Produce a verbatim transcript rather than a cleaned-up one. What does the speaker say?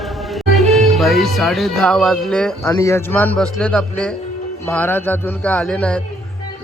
बाई, साडे दहा वाजले आणि यजमान बसलेत आपले. महाराज अजून काय आले नाहीत.